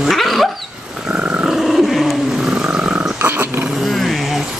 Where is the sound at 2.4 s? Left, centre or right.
Centre.